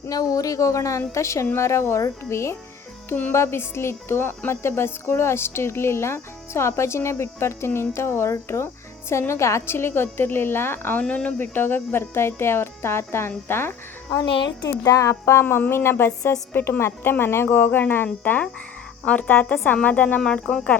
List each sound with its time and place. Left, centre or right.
0.1 s a woman's voice: left
11.1 s a woman's voice: left
11.5 s speech: left
14.1 s speech: left
15.2 s a woman's voice: left
20.2 s speech: centre